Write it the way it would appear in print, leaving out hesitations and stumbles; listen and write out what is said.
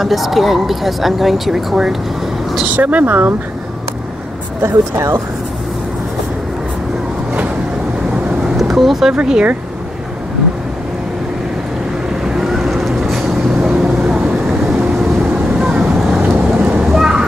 I'm disappearing because I'm going to record to show my mom the hotel. The pool's over here.